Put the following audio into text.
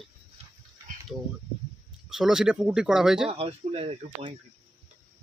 তো 16 সিটের পুকুরটি করা হয়েছে।